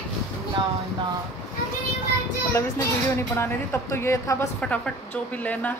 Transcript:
ना ना, मतलब इसने वीडियो नहीं बनाने दी। तब तो ये था बस फटाफट जो भी लेना।